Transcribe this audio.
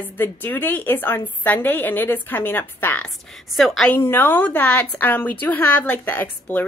The due date is on Sunday and it is coming up fast. So I know that we do have like the